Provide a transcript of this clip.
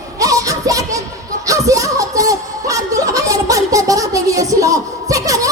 এই আসিয়া হচ্ছে তার দুলাভাইয়ের বাড়িতে বেড়াতে গিয়েছিল, সেখানে।